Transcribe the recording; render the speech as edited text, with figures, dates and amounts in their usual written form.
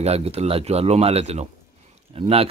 አረጋግጥላችኋለሁ ማለት ነው። እና